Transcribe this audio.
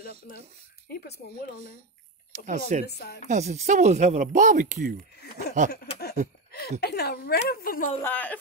Up enough. He put some more wood on there. I said, someone's having a barbecue. And I ran for my life.